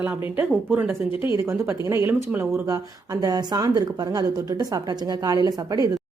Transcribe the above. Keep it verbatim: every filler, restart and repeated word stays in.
அப்படின்ட்டு உப்புருண்டை செஞ்சுட்டு இதுக்கு வந்து பார்த்தீங்கன்னா எலுமிச்சம்பழம் ஊறுகாய் அந்த சாந்து இருக்கு பாருங்க, அதை தொட்டுட்டு சாப்பிட்டாச்சுங்க. காலையில் சாப்பாடு இது.